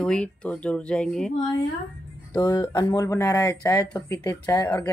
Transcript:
हुई तो जरूर जाएंगे। तो अनमोल बना रहा है चाय, तो पीते चाय और।